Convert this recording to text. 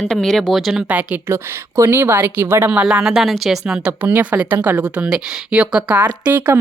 మీరే భోజనం ప్యాకెట్లు కొని వారికి ఇవ్వడం వల్ల అన్నదానం చేసినంత పుణ్య ఫలితం కలుగుతుంది. ఈ యొక్క కార్తీక.